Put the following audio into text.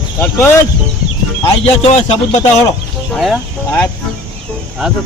સરપંચ, આઈ ગયા છો, સબૂત બતાવો. આયા? હા. હા તો.